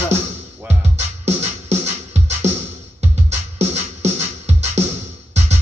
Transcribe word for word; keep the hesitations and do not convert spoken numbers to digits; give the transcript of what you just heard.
Wow.